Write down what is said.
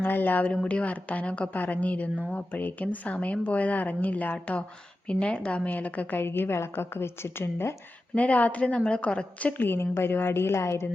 ഞങ്ങളെല്ലാവരും കൂടി വർത്താനമൊക്കെ പറഞ്ഞിരുന്നു. അപ്പോഴേക്കും സമയം പോയത് അറിഞ്ഞില്ല കേട്ടോ. പിന്നെ ദാ മേലൊക്കെ കഴുകി വിളക്കൊക്കെ വെച്ചിട്ടുണ്ട്. പിന്നെ രാത്രി നമ്മൾ കുറച്ച് ക്ലീനിങ് പരിപാടിയിലായിരുന്നു.